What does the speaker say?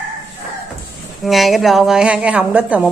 Ngay cái đồ rồi ha, cái hông đít là một.